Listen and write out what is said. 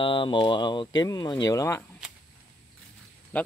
Mùa kiếm nhiều lắm á. Đất.